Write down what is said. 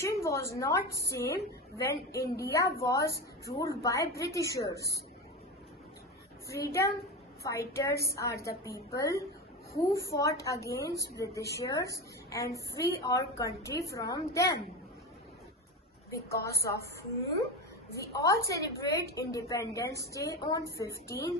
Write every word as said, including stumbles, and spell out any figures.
Was not same when India was ruled by Britishers. Freedom fighters are the people who fought against Britishers and free our country from them. Because of whom we all celebrate Independence Day on fifteenth.